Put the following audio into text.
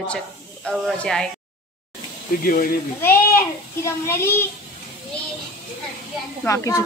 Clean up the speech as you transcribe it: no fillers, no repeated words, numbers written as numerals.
अब जाएगा। वाकी।